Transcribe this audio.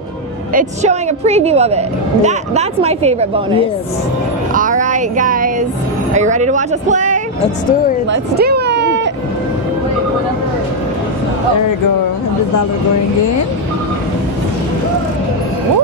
It's showing a preview of it. That's my favorite bonus. Yes. All right, guys. Are you ready to watch us play? Let's do it. Let's do it. There you go. $100 going in.